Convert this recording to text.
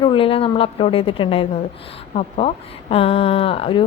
ഉള്ളിലാണ് നമ്മൾ അപ്ലോഡ് ചെയ്തിട്ടുണ്ടായിരുന്നത്. അപ്പോൾ ഒരു